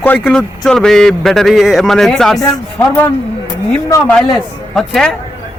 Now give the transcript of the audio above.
কয় কিলো চলবে এই ব্যাটারি, মানে চার্জ? এটার সর্বনিম্ন মাইলেজ হচ্ছে